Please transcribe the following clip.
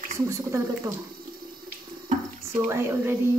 Gusto ko talaga to. So, I already